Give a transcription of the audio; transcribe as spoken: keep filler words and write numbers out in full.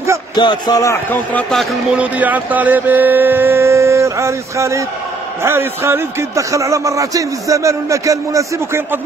كات صلاح contre-attaque المولوديه عن طالبي الحارس خالد، الحارس خالد كيتدخل على مرتين في الزمان والمكان المناسب وكينقذ.